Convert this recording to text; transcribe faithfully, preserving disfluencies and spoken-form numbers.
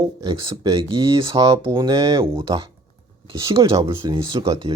X 빼기 사분의 오다. 이렇게 식을 잡을 수는 있을 것 같아요.